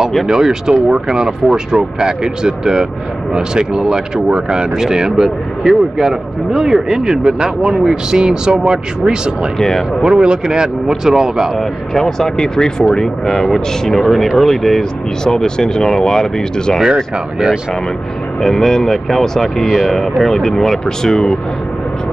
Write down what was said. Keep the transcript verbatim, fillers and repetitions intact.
We know you're still working on a four-stroke package that uh, uh, is taking a little extra work, I understand. Yep. But here we've got a familiar engine, but not one we've seen so much recently. Yeah. What are we looking at and what's it all about? Uh, Kawasaki three forty, uh, which, you know, in the early days, you saw this engine on a lot of these designs. Very common, yes. Very common. And then uh, Kawasaki uh, apparently didn't want to pursue